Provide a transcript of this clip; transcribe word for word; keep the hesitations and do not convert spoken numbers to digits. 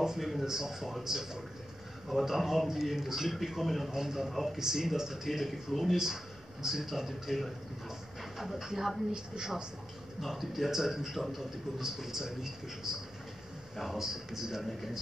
Aufnehmen des Sachverhalts erfolgte. Aber dann haben die eben das mitbekommen und haben dann auch gesehen, dass der Täter geflohen ist und sind dann dem Täter hinten drauf. Aber die haben nicht geschossen. Nach dem derzeitigen Stand hat die Bundespolizei nicht geschossen. Herr Horst, hätten Sie da eine Ergänzung?